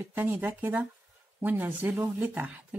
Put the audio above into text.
التاني ده كده وننزله لتحت.